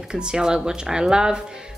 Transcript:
Concealer, which I love.